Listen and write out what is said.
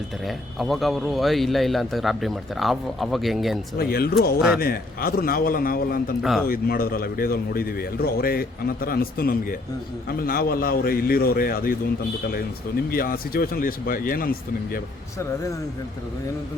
ಹೇಳ್ತಾರೆ. ಅವಾಗ ಅವರು "ಏ, ಇಲ್ಲ ಇಲ್ಲ" ಅಂತ ರಾಬ್ರಿ ಮಾಡ್ತಾರೆ. ಅವಾಗ ಹೆಂಗೆ ಅನ್ಸುತ್ತೆ? ಎಲ್ಲರೂ ಅವರೇನೆ, ಆದ್ರೂ ನಾವಲ್ಲ ನಾವಲ್ಲ ಅಂತ ಅಂದ್ಬಿಟ್ಟು ಇದು ಮಾಡಿದ್ರಲ್ಲ, ವಿಡಿಯೋದಲ್ಲಿ ನೋಡಿದೀವಿ, ಎಲ್ಲರೂ ಅವರೇ ಅನ್ನೋ ಥರ ಅನಿಸ್ತು ನಮಗೆ. ಆಮೇಲೆ ನಾವಲ್ಲ ಅವರೇ, ಇಲ್ಲಿರೋರೇ, ಅದು ಇದು ಅಂತ ಅಂದ್ಬಿಟ್ಟೆಲ್ಲ ಅನಿಸ್ತು ನಿಮ್ಗೆ. ಆ ಸಿಚುವೇಶನ್ ಎಷ್ಟು ಏನು ಅನಿಸ್ತು ನಿಮಗೆ? ಸರ್, ಅದೇ ನಾನು ಹೇಳ್ತಿರೋದು ಏನು.